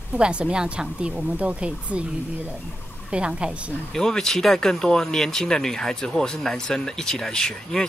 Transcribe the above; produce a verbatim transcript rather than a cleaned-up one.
不管什么样的场地，我们都可以自娱娱人，非常开心。你会不会期待更多年轻的女孩子或者是男生一起来学？因为